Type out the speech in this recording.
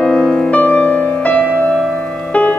(no speech)